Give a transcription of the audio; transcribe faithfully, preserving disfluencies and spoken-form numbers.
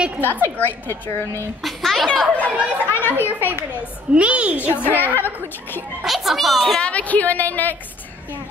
That's a great picture of me. I know who it is. I know who your favorite is. Me. Can I have a quick? It's me. Can I have a Q and A next? Yeah.